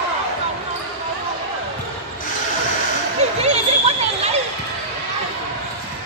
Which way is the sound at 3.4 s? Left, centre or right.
Centre.